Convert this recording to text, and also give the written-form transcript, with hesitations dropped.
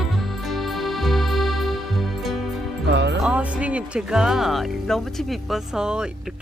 선생님, 제가 너무 집이 이뻐서 이렇게.